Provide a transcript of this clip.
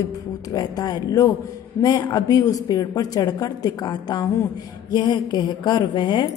भूत रहता है। लो, मैं अभी उस पेड़ पर चढ़कर दिखाता हूँ। यह कहकर वह।